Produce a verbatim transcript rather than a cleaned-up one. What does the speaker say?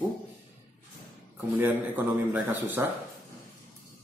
Kemudian ekonomi mereka susah.